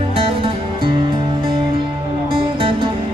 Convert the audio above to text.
(no speech)